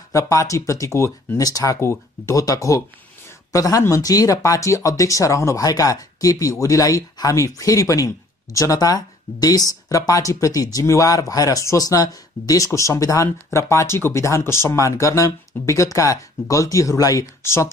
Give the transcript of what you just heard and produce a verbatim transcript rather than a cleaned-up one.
र पार्टीप्रतिको निष्ठाको द्योतक हो। प्रधानमन्त्री र पार्टी अध्यक्ष रहनुभएका केपी ओलीलाई हामी फेरि पनि जनता, देश र पार्टीप्रति जिम्मेवार भएर सोच्न, देशको संविधान र पार्टीको विधानको सम्मान गर्न, विगतका गल्तीहरूलाई।